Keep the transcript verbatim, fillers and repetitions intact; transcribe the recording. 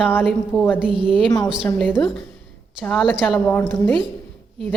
తాలింపు అది ఏం అవసరం లేదు, చాలా చాలా బాగుంటుంది. ఈ.